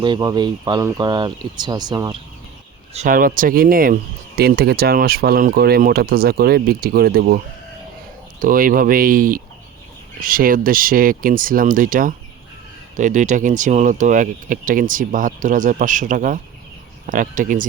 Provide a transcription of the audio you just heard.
এইভাবেই পালন করার ইচ্ছা আছে আমার। ষাঁড় বাচ্চা কিনে 3 থেকে 4 মাস পালন করে মোটা তাজা করে বিক্রি করে দেব। তো এইভাবেই সেই উদ্দেশ্যে কিনছিলাম দুইটা। তো এই দুইটা কিনছি মূলত, একটা কিনছি 72,500 টাকা আর একটা কিনছি।